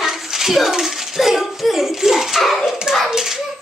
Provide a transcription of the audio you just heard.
Boom, boom, boom. Everybody.